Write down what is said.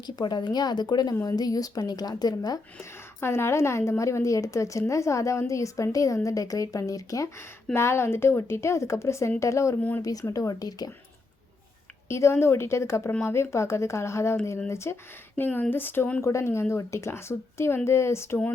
போடாதீங்க, அது கூட நம்ம வந்து யூஸ் பண்ணிக்கலாம் திரும்ப. அதனால் நான் இந்த மாதிரி வந்து எடுத்து வச்சுருந்தேன். ஸோ அதை வந்து யூஸ் பண்ணிட்டு இதை வந்து டெக்கரேட் பண்ணியிருக்கேன். மேலே வந்துட்டு ஒட்டிட்டு அதுக்கப்புறம் சென்டரில் ஒரு 3 பீஸ் மட்டும் ஒட்டியிருக்கேன். இதை வந்து ஒட்டிட்டதுக்கப்புறமாவே பார்க்கறதுக்கு அழகாக தான் வந்து இருந்துச்சு. நீங்கள் வந்து ஸ்டோன் கூட நீங்கள் வந்து ஒட்டிக்கலாம். சுற்றி வந்து ஸ்டோன்.